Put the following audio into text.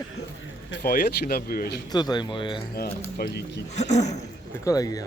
Twoje czy nabyłeś? Tutaj moje. A, pawiki. Kolegi.